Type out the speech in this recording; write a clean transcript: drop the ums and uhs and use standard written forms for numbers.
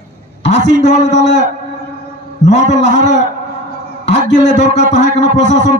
ᱟᱥᱤᱧ ᱫᱚᱦᱚ ᱞᱮᱫᱟᱞᱮ, ᱱᱚᱣᱟ ᱫᱚ ᱞᱟᱦᱟᱨᱮ ᱟᱡ ᱜᱮᱞᱮ ᱫᱚᱨᱠᱟᱨ ᱛᱟᱦᱮᱸ ᱠᱟᱱᱟ ᱯᱨᱚᱥᱟᱥᱚᱱ᱾